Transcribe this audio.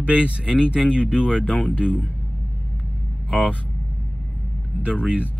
Base anything you do or don't do off the